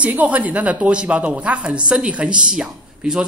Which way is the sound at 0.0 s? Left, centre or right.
Centre.